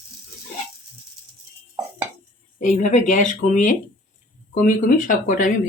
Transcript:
এইভাবে গ্যাস কমিয়ে কমিয়ে কমিয়ে সব কটা আমি।